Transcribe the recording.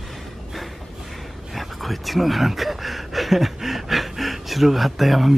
やっぱこっちのがなんか城があった山。